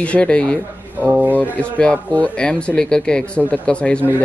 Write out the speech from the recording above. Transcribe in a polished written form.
T shirt है ये, और इस पर आपको एम से लेकर के एक्सएल तक का साइज़ मिल जाएगा।